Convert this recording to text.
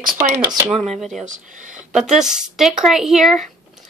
Explain this in one of my videos. But this stick right here,